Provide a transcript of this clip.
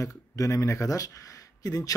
dönemine kadar gidin.